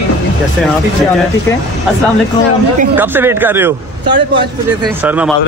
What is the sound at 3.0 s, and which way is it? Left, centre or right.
Speech, centre.